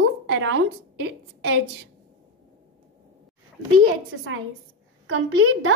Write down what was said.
Around its edge. B exercise. Complete the